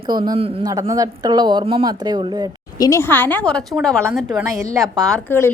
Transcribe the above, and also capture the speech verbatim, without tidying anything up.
ഒന്നും നടന്നതായിട്ടുള്ള ഓർമ്മ മാത്രമേ ഉള്ളൂ കേട്ടോ. ഇനി ഹന കുറച്ചും കൂടെ വളർന്നിട്ട് വേണം എല്ലാ പാർക്കുകളിലും.